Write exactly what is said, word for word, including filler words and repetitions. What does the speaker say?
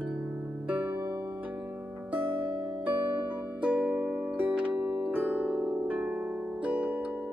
(no speech)